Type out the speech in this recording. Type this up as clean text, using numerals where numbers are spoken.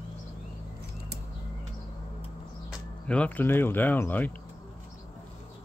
You'll have to kneel down, like.